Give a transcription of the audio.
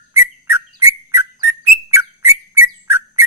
(no speech)